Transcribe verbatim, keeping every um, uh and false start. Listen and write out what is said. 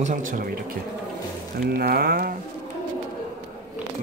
영상처럼 이렇게 하나.